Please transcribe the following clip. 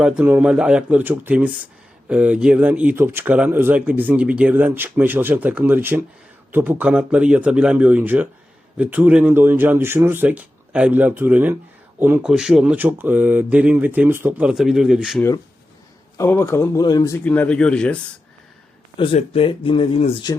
Normalde ayakları çok temiz, geriden iyi top çıkaran, özellikle bizim gibi geriden çıkmaya çalışan takımlar için topu kanatları yatabilen bir oyuncu. Ve Toure'nin de oynayacağını düşünürsek, El Bilal Toure'nin onun koşu yolunda çok derin ve temiz toplar atabilir diye düşünüyorum. Ama bakalım, bunu önümüzdeki günlerde göreceğiz. Özetle dinlediğiniz için